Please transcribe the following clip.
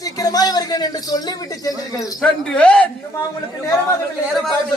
சீக்கிரமாய் வருகிறேன் என்று சொல்லிவிட்டு சென்றீர்கள். சென்று இன்னுமா உங்களுக்கு நேரமாகவில்லை.